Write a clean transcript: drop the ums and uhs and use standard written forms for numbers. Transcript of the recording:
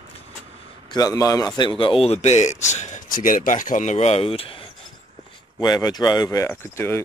Because at the moment I think we've got all the bits to get it back on the road. Wherever I drove it, I could do